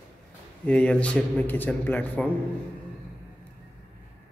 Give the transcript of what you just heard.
ये L shape में kitchen platform.